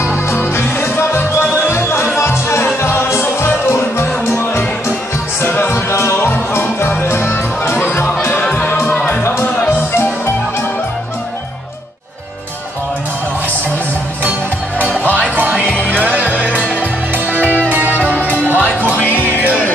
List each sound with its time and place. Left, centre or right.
0.3 s music: left
7.7 s music: left
9.7 s music: left
14.8 s music: right
15.6 s music: left
15.9 s music: right